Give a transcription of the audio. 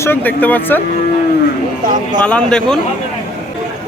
দর্শক দেখতে পাচ্ছেন, পালান দেখুন।